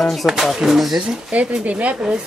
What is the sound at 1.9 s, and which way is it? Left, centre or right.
Speech, centre.